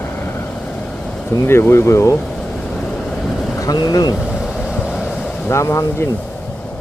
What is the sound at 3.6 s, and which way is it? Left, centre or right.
Speech, left.